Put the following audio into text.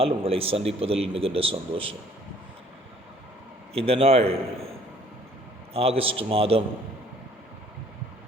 உங்களை சந்திப்பதில் மிகுந்த சந்தோஷம். இந்த நாள் ஆகஸ்ட் மாதம்.